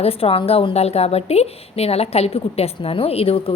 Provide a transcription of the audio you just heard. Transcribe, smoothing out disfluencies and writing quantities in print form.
స్ట్రాంగ్గా ఉండాలి కాబట్టి నేను అలా కలిపి కుట్టేస్తున్నాను. ఇది ఒక.